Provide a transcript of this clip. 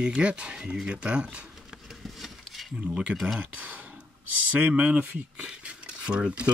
You get that. And look at that. C'est magnifique. For